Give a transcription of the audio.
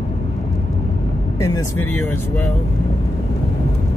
In this video as well.